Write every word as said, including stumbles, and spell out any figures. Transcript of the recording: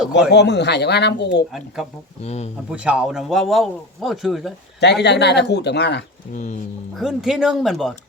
บ่พอมือให้จากมาน้ำกู อันกับ อืม อันผู้ชาวน่ะว่าเว้าเว้าชื่อเลย ใจก็ยังได้แต่คู่จากมาน่ะ อืม คืนที่หนึ่งแมันบ่